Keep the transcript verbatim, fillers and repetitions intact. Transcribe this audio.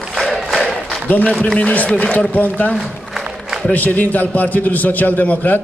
Domnule prim-ministru Victor Ponta, președinte al Partidului Social Democrat.